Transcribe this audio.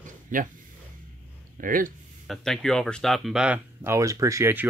Yeah, there it is. Thank you all for stopping by. I always appreciate you.